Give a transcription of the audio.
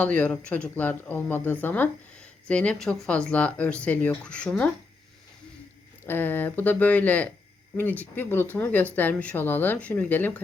Alıyorum çocuklar olmadığı zaman. Zeynep çok fazla örseliyor kuşumu. Bu da böyle minicik bir bulutumu göstermiş olalım. Şimdi gidelim.